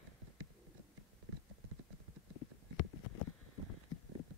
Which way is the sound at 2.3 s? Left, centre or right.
Left.